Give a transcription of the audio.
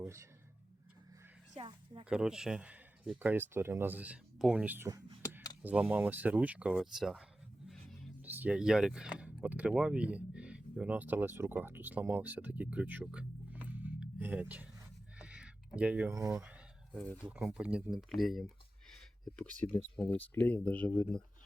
Все. Коротше, яка історія? У нас здесь повністю зламалася ручка оця. Тобто Ярик відкривав її, і вона осталась в руках. Тут зламався такий крючок. Геть. Я його двохкомпонентним клеєм, епоксидною смолою склеїв, навіть видно.